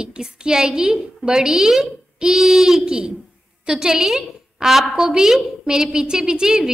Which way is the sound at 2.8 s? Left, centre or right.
Centre.